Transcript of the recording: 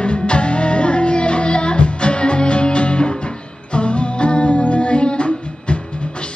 I get a lifetime. All night.